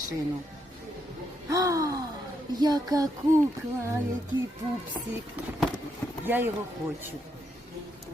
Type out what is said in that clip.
Машину. А, яка кукла, який пупсик. Я його хочу.